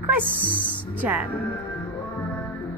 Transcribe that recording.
Question.